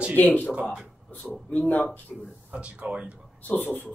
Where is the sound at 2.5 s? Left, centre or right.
Right.